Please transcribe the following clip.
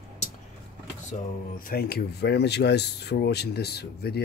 So thank you very much guys for watching this video.